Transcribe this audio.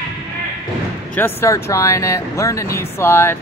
Just start trying it, learn to knee slide.